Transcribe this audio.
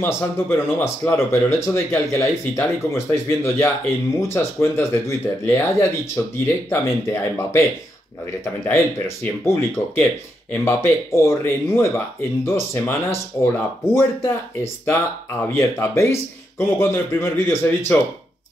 Más alto pero no más claro, pero el hecho de que Al-Khelaifi, tal y como estáis viendo ya en muchas cuentas de Twitter, le haya dicho directamente a Mbappé, no directamente a él, pero sí en público, que Mbappé o renueva en 2 semanas o la puerta está abierta. ¿Veis cómo cuando en el primer vídeo os he dicho